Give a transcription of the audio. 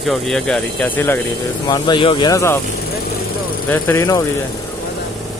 हो गई है गाड़ी, कैसी लग रही है उस्मान भाई? हो गया ना साहब, बेहतरीन हो गई है।